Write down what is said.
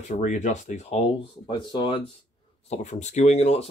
To readjust these holes on both sides, stop it from skewing and all that.